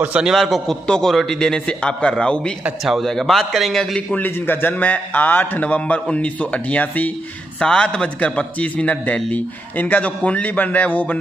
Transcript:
और शनिवार को कुत्तों को रोटी देने से आपका राहु भी अच्छा हो जाएगा। बात करेंगे अगली कुंडली जिनका जन्म है 8 नवंबर 1988, 7:25 दिल्ली। इनका जो कुंडली बन रहा है वो बन